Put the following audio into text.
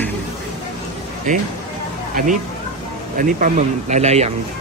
เอ๊ะ อันนี้ปลาหมึกหลายๆอย่าง